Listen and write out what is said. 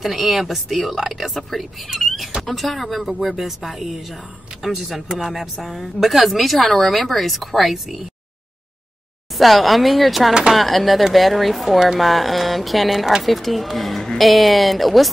In the end, but still, like, that's a pretty penny. I'm trying to remember where Best Buy is, y'all. I'm just gonna put my maps on because me trying to remember is crazy. So I'm in here trying to find another battery for my Canon R50. And what's